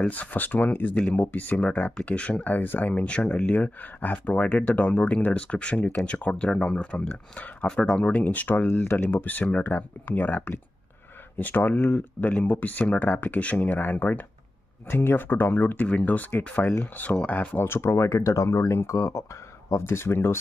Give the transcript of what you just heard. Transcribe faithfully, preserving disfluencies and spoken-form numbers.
First one is the Limbo P C Emulator application. As I mentioned earlier, I have provided the downloading in the description. You can check out there and download from there. After downloading, install the Limbo P C Emulator app in your application. Install the Limbo P C Emulator application in your Android. Thing you have to download the Windows eight file. So I have also provided the download link uh, of this Windows